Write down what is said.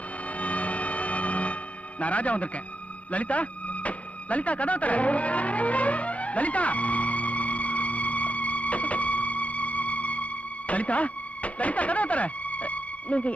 நான் ராஜா வந்திருக்கேன். லலிதா, லலிதா, கதவை தர. லலிதா, லலிதா, லலிதா, கதவை தர. நீங்க.